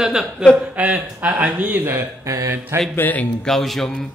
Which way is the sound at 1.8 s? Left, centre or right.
Right.